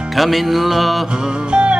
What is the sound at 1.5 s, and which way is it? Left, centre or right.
Music, right.